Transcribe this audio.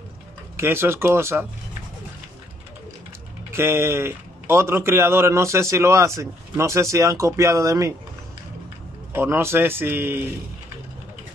Que eso es cosa que otros criadores no sé si lo hacen, no sé si han copiado de mí, o no sé si.